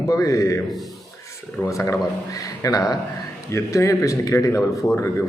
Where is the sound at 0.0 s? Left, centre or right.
Left.